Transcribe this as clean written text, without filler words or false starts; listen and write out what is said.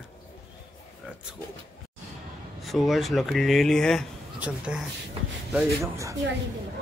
Let's go. So guys लकड़ी ले ली है, चलते हैं।